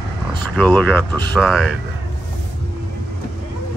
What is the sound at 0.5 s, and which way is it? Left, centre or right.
Speech, centre.